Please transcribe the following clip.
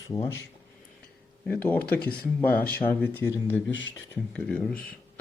Var. Evet, orta kesim bayağı şerbet yerinde bir tütün görüyoruz.